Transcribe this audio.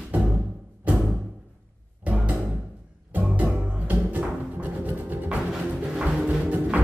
(no speech)